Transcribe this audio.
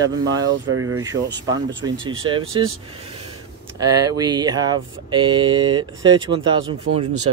Miles, very, very short span between two services. We have a 31,407.